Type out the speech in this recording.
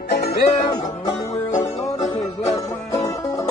Yeah, I'm going where the water tastes like wine.